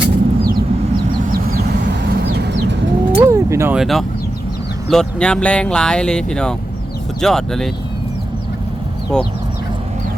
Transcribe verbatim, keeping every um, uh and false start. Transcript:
โอ้ยพี่น้องเอ้ยเนาะ รถยามแรงหลายเลยพี่น้อง สุดยอดเลย โอ้